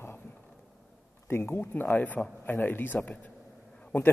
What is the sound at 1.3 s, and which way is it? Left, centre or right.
A man's voice, left.